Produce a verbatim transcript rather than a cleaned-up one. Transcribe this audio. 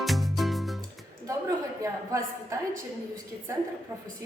Доброго дня! Вас вітає Чернігівський центр професійної.